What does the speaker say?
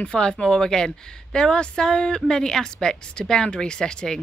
Five more again. There are so many aspects to boundary setting.